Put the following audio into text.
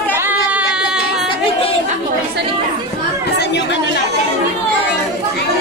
Bye! Asan yung ano natin?